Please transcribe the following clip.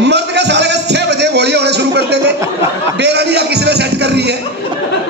मर्द का साले का 6 बजे गोलियां होने शुरू कर देंगे, बेरानी या किसने सेट कर रही है।